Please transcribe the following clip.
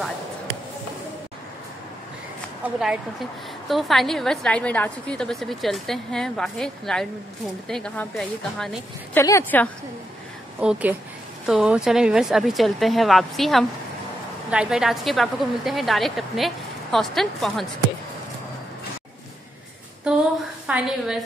अब राइड करते हैं। तो finally viewers ride wide आ चुकी है, तो बस अभी चलते हैं बाहर, राइड ढूंढते हैं कहाँ पे आइए कहाँ नहीं। चलिए अच्छा ओके, तो चलें व्यूअर्स अभी चलते हैं वापसी। हम राइड वाइड आ चुके हैं, पापा को मिलते हैं डायरेक्ट अपने हॉस्टल पहुँच के। तो फाइनली व्यूअर्स।